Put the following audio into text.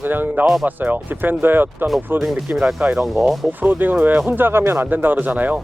그냥 나와봤어요. 디펜더의 어떤 오프로딩 느낌이랄까 이런 거. 오프로딩을 왜 혼자 가면 안 된다 그러잖아요.